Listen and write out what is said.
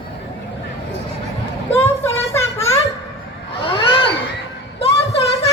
บูมสุรศักดิ์พร้อม พร้อม บูมสุรศักดิ์